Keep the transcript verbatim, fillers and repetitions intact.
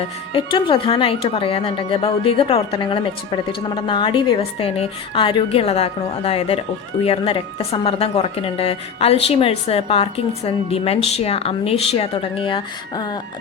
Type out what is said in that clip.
ഏറ്റവും പ്രധാനമായിട്ട് പറയാന്നുണ്ടെങ്കിൽ ഭൗതിക പ്രവർത്തനങ്ങൾ മെച്ചപ്പെടുത്തിയിട്ട് നമ്മുടെ നാഡീ വ്യവസ്ഥേനെ ആരോഗ്യമുള്ളതാക്കണു. അതായത് ഉയർന്ന രക്തസമ്മർദ്ദം കുറയ്ക്കുന്നുണ്ട്. Alzheimer's, Parkinson, dementia, amnesia തുടങ്ങിയ.